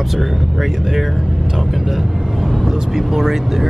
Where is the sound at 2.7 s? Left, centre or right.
Right.